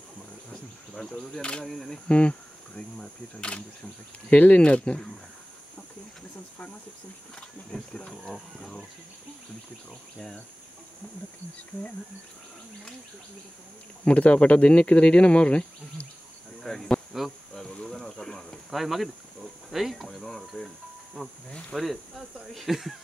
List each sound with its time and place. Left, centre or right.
1.4 s speech: centre
1.7 s speech: centre
2.0 s speech: left
4.3 s speech: left
7.3 s speech: centre
10.1 s speech: centre
14.0 s speech: left
16.6 s speech: centre
17.1 s speech: centre
17.6 s speech: centre
18.7 s speech: centre